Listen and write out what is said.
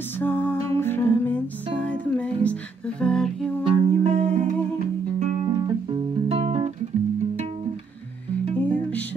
Song from inside the maze, the very one you made. You.